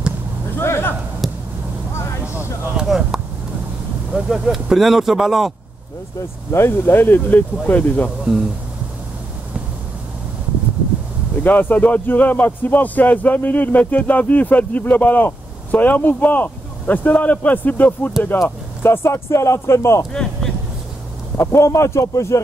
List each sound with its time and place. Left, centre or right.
0.6 s a sound: left
1.2 s a sound: centre
2.9 s a sound: centre
4.1 s speech: centre
6.5 s a man's voice: left
11.4 s a man's voice: left
18.8 s a man's voice: left
20.1 s speech: centre
21.5 s a man's voice: left